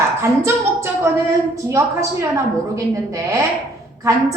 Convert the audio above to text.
간접 목적어는 기억하시려나 모르겠는데 간접